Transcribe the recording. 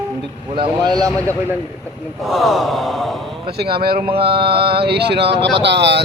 Hindi, wala Kung malalaman niya ko ilan taon. Kasi nga merong mga issue ng kabataan.